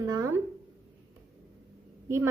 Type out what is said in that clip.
ఈ